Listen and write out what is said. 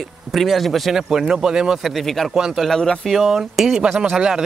Primeras impresiones, pues no podemos certificar cuánto es la duración. Y si pasamos a hablar